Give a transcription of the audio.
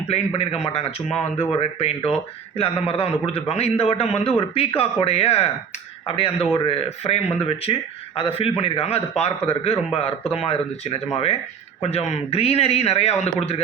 Plain பண்ணியிருக்க மாட்டாங்க. சும்மா வந்து ஒரு ரெட் பெயிண்ட்டோ இல்லை அந்த மாதிரி தான் வந்து கொடுத்துருப்பாங்க. இந்த வட்டம் வந்து ஒரு பீகாக்கோடைய அப்படியே அந்த ஒரு ஃப்ரேம் வந்து வச்சு அதை ஃபில் பண்ணியிருக்காங்க. அது பார்ப்பதற்கு ரொம்ப அற்புதமாக இருந்துச்சு நிஜமாவே. கொஞ்சம் க்ரீனரி நிறையா வந்து கொடுத்துருக்காரு.